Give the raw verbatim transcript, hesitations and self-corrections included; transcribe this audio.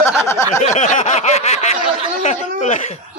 Tuloy, tuloy, tuloy.